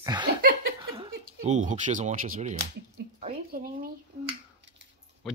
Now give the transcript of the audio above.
Ooh, hope she doesn't watch this video. Are you kidding me?